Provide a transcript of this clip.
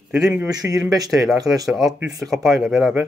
Dediğim gibi şu 25 TL arkadaşlar, altlı üstü kapağıyla beraber.